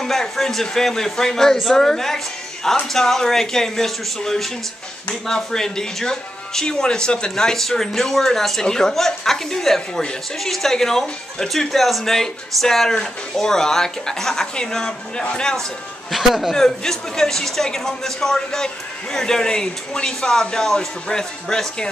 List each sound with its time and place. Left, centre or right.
0.0 s speech: centre
16.1 s a man's voice: centre
16.5 s speech: centre